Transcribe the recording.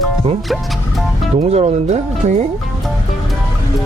어? 너무 잘하는데, 탱이?